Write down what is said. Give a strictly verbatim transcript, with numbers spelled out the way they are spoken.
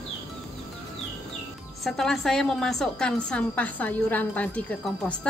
Setelah saya memasukkan sampah sayuran tadi ke komposter,